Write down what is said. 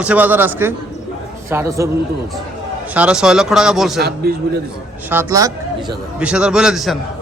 বলছে বাজার আজকে? 6.5 পর্যন্ত বলছে। 6.5 লক্ষ টাকা বলছে। 7.20 বলে দিছে। 7,20,000 বলে দিচ্ছেন।